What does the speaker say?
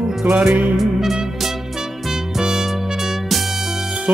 Clarim.